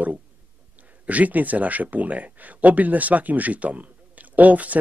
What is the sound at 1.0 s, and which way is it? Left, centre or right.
Speech, right.